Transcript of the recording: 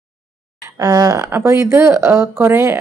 അപ്പോൾ ഇത് കുറേ.